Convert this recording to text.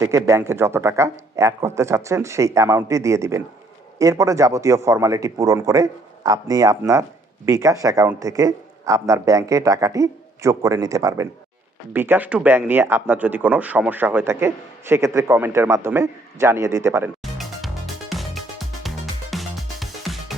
থেকে ব্যাংকে যত টাকা অ্যাড করতে চাচ্ছেন সেই অ্যামাউন্টটি দিয়ে দিবেন। এরপরে যাবতীয় ফর্মালিটি পূরণ করে আপনি আপনার বিকাশ অ্যাকাউন্ট থেকে আপনার ব্যাংকে টাকাটি যোগ করে নিতে পারবেন। বিকাশ টু ব্যাংক নিয়ে আপনার যদি কোনো সমস্যা হয়ে থাকে, সেক্ষেত্রে কমেন্টের মাধ্যমে জানিয়ে দিতে পারেন।